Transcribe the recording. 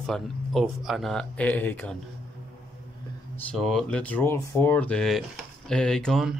Of an AA gun. So let's roll for the AA gun.